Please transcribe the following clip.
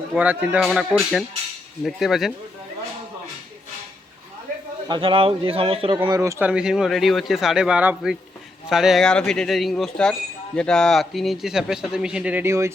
করার চিন্তা ভাবনা করছেন, দেখতে পাচ্ছেন। তাছাড়াও যে সমস্ত রকমের রোস্টার মেশিনগুলো রেডি হচ্ছে, 12.5 ফিট, 11.5 ফিট এটা রিং রোস্টার, যেটা 3 ইঞ্চি শ্যাপের সাথে মেশিনটি রেডি হয়েছে।